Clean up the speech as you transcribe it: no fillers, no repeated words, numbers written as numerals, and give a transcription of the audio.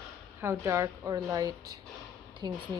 how dark or light things need.